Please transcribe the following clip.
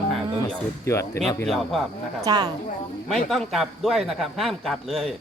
5ตัวเดียว สุดยอดแต่ เม็ด เนาะพี่น้อง เดียวพร้อมนะครับ จ้า ไม่ต้องกลับด้วยนะครับ ห้ามกลับเลย